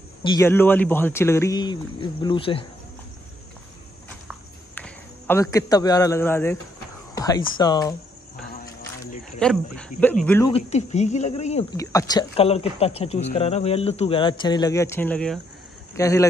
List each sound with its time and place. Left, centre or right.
0.2 s speech: centre
4.7 s a man's voice: centre
9.4 s speech: centre
10.5 s speech: left
11.7 s speech: centre